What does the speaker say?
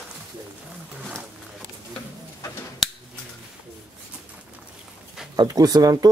Откусываем.